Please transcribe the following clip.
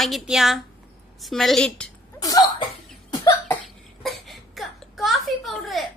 Sahithya, smell it. Coffee powder.